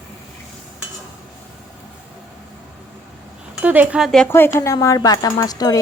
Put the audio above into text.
তো দেখো এখানে আমার বাটা মাছটাও।